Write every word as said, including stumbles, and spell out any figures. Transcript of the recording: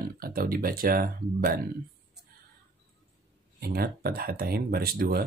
Atau dibaca ban. Ingat, fathatain baris dua.